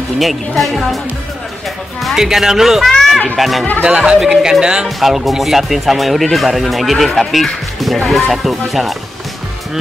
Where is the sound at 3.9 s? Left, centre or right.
Right.